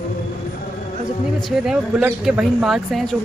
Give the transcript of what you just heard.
और जितने भी छेद हैं वो बुलेट के वही मार्क्स हैं जो।